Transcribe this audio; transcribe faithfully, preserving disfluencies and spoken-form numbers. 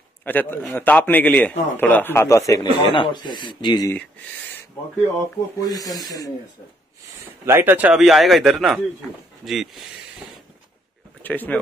अच्छा, तापने के लिए, थोड़ा हाँ, तापने के लिए, हाथ वाथ सेकने के लिए ना। हाथ वाथ सेकने। जी जी। बाकी आपको कोई टेंशन नहीं है सर। लाइट अच्छा अभी आएगा इधर ना? जी जी। जी। अच्छा, इसमें।